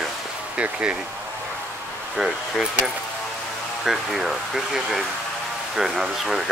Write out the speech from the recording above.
Here, Katie. Good. Good here. Good heel. Good heel, baby. Good. Now this is where the